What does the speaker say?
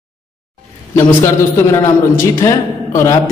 नमस्कार दोस्तों, मेरा नाम रंजीत है और आप।